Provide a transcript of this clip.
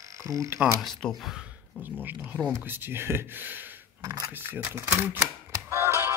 А, стоп. Возможно, громкости. Кассету крутит.